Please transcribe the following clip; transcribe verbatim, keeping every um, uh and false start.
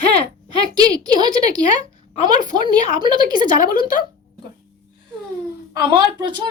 হ্যাঁ হ্যাঁ, কি কি হয়েছেটা কি? হ্যাঁ, আমার ফোন নিয়ে আপনারা তো কিসে জানা বলুন তো? আমার প্রচন্ড।